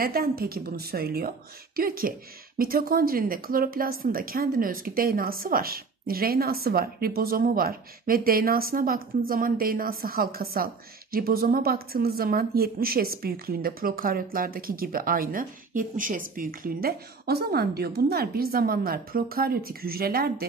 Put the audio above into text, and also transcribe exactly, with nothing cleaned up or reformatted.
Neden peki bunu söylüyor? Diyor ki mitokondrinde, kloroplastın da kendine özgü D N A'sı var. R N A'sı var, ribozomu var ve D N A'sına baktığımız zaman D N A'sı halkasal. Ribozoma baktığımız zaman yetmiş S büyüklüğünde, prokaryotlardaki gibi aynı yetmiş S büyüklüğünde. O zaman diyor bunlar bir zamanlar prokaryotik hücrelerdi.